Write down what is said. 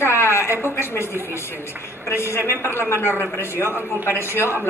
Èpoques més difícils, precisament per la menor repressió en comparació amb